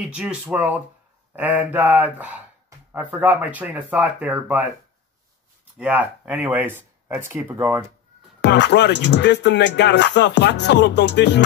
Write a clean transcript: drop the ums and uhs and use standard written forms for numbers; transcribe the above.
Juice WRLD. And I forgot my train of thought there, but yeah, anyways, let's keep it going. My brother, you dissed him, that gotta suffer. I told him don't diss you.